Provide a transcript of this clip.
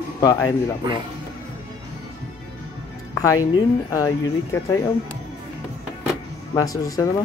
But I ended up not. High Noon, a Eureka title. Masters of Cinema.